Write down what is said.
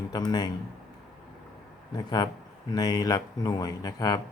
ตำแหน่ง นะครับในหลักหน่วยนะครับ